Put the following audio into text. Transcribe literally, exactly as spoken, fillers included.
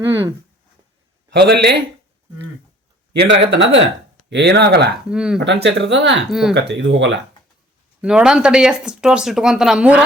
ಹ್ಮ್. ಹೌದಲ್ಲಿ? ಏನ್ರ ಆಗತ್ತನ ಅದು? ಏನೂ ಆಗಲ್ಲ. ಬಟನ್ ಛತ್ರಿ ಇರ್ತದ, ಹೋಗತ್ತೆ, ಇದು ಹೋಗಲ್ಲ. ನೋಡನ್ ತಡಿ, ಎಷ್ಟ್ ಸ್ಟೋರ್ಸ್ ಇಟ್ಕೊಂತಾನ ಮೂರ್.